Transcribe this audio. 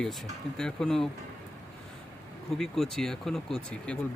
গেছে, কিন্তু এখনও খুবই কচি, এখনও কচি, কেবল।